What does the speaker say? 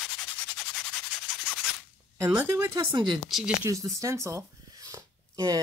And look at what Tesslynn did. She just used the stencil.